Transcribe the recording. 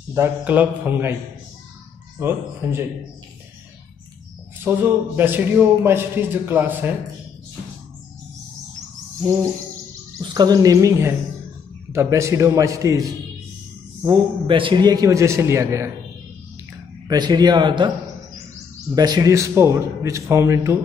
The club fungi और fungi. सो जो basidiomycetes जो क्लास है वो उसका जो नेमिंग है the basidiomycetes, वो बेसिडिया की वजह से लिया गया है। Basidia are the basidiospore which form into